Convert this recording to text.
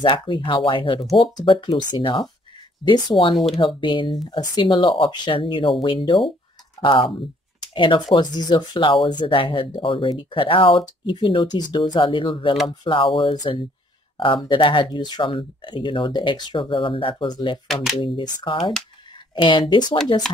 Exactly how I had hoped, but close enough. This one would have been a similar option, you know, window. And of course, these are flowers that I had already cut out. If you notice, those are little vellum flowers and that I had used from, you know, the extra vellum that was left from doing this card. And this one just